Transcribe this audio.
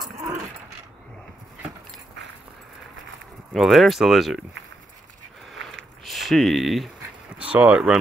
Well, there's the lizard. She saw it run.